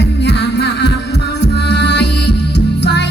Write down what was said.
อย่างมากมายไฟ